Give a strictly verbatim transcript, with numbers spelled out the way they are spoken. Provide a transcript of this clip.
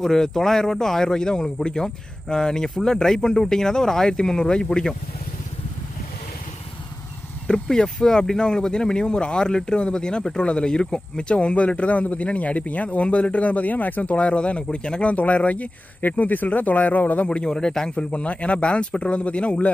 ஒரு தொள்ளாயிரம் ரூபா டு ஆயிரம் ரூபாய்க்கு தான் உங்களுக்கு பிடிக்கும். நீங்கள் ஃபுல்லாக ட்ரை பண்ணிட்டு விட்டீங்கன்னா தான் ஒரு ஆயிரத்தி முந்நூறுரூவாய்க்கு பிடிக்கும். ட்ரிப்பு எஃப் அப்படின்னா உங்களுக்கு பார்த்தீங்கன்னா மினிமம் ஒரு ஆறு லிட்டர் வந்து பார்த்தீங்கன்னா பெட்ரோல் அதில் இருக்கும். மிச்சம் ஒன்பது லிட்டர் தான் வந்து பார்த்தீங்கன்னா நீங்கள் அடிப்பீங்க. அந்த ஒன்பது லிட்டருக்கு வந்து பார்த்தீங்கன்னா மேக்ஸிமம் தொள்ளாயிரம் ரூபா தான் எனக்கு பிடிக்கும். எனக்குலாம் தொள்ளாயிரம் ரூபாய்க்கு எட்நூற்றி சில்லற தொள்ளாயிரம் ரூபா அவ்வளோ தான் பிடிக்கும் ஒரு டே டேங்க் ஃபில் பண்ணால். ஏன்னா பேலன்ஸ் பெட்ரோல் வந்து பார்த்தீங்கன்னா உள்ள.